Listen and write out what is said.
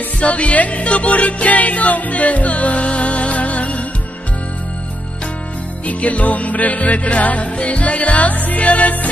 Sabiendo por qué y dónde va, y que el hombre retrate la gracia de.